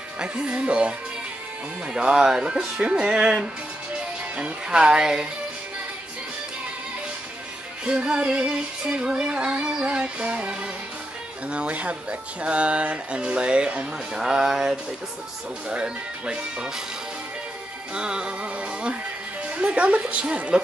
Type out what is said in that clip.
I can't handle. Oh my god, look at Xiumin and Kai. I like that. And then we have Baekhyun and Lay. Oh my god, they just look so good. Like, ugh. Oh my god, look at Chin. Look.